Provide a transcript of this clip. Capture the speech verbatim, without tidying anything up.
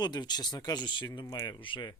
Чесно кажучи, немає вже.